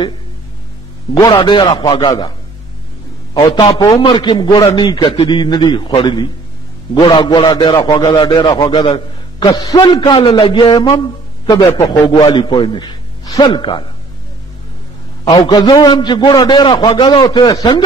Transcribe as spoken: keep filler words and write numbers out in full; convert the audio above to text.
ګوړه ډېره خوږه ده، او تا په عمر کې هم ګوړه نه وي کتلي، نه دي خوړلي، ګوړه ګوړه ډېره خوږه ده، ډېره خوږه ده، که سل کاله لګیا یم هم ته به په خوږوالي پوه نه شې، سل کاله. او که زه ووایم چې ګوړه ډېره خوږه ده او ته څنګه.